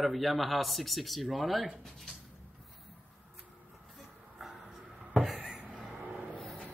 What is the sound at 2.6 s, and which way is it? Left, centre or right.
Vehicle, centre.